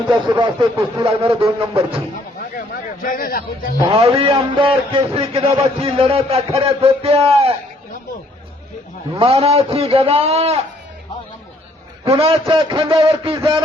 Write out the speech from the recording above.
शुभ हस्ते कुस्ती लागणार 2 नंबरची. भावी आमदार केसरी किताबाची लढत आखाड्यात होते. मानाची गदा कुणाच्या खांद्यावरती जाणार?